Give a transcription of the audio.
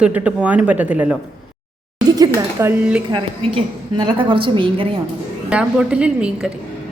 ഇട്ടിട്ട് പോകാനും പറ്റത്തില്ലല്ലോ. ഇരിക്കുന്ന കള്ളി. കറി എനിക്ക് ഇന്നലത്തെ കുറച്ച് മീൻകറിയാണ്. ഞാൻ ബോട്ടിലിൽ മീൻകറി.